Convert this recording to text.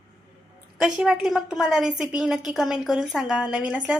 कशी वाटली मग तुम्हाला रेसिपी नक्की कमेंट करून सांगा. नवीन असल्यास.